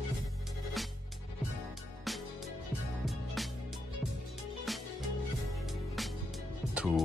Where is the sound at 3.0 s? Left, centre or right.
Centre.